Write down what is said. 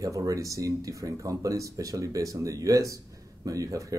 Have already seen different companies, especially based on the US. Maybe you have heard.